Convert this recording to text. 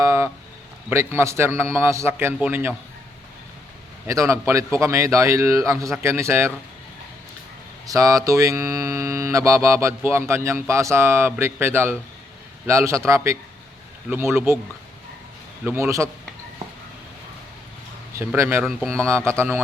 Brake master ng mga sasakyan po ninyo. Ito, nagpalit po kami dahil ang sasakyan ni Sir, sa tuwing nabababad po ang kanyang paa sa brake pedal, lalo sa traffic, lumulubog, lumulusot. Siyempre, meron pong mga katanungan.